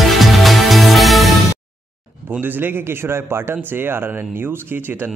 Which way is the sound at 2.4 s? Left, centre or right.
Right.